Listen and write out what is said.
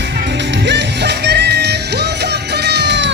윤석열을 구속하라!